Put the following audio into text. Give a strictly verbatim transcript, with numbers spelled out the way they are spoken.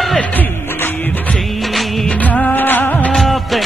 తీర్చైనా.